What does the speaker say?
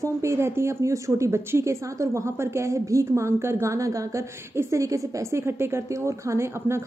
पे रहती हैं अपनी उस छोटी बच्ची के साथ, और वहां पर क्या है, भीख मांगकर, गाना गाकर इस तरीके से पैसे इकट्ठे करते हैं और खाने अपना।